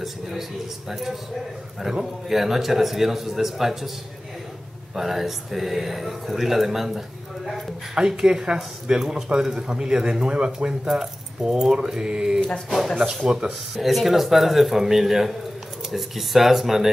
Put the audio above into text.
Recibieron sus despachos. Que anoche recibieron sus despachos para cubrir la demanda. Hay quejas de algunos padres de familia de nueva cuenta por las cuotas. Es que los padres de familia quizás manejan.